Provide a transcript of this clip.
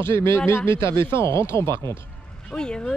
Mais t'avais faim en rentrant par contre. Oui.